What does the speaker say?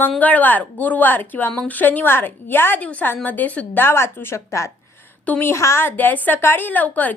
मंगळवार, गुरुवार किंवा मग शनिवार या दिवसांमध्ये सुद्धा वाचू शकतात. तुम्ही हा अध्याय सकाळी लवकर.